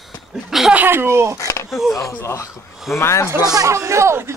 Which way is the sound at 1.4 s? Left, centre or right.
Left.